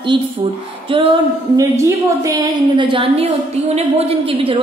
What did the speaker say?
Eat food. जो निर्जीव होते हैं, जिनके अंदर जान नहीं होती, उन्हें भोजन की भी जरूरत।